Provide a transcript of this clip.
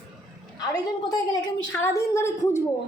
আরেকজন কোথায় গেলে? একে আমি সারাদিন ধরে খুঁজবো।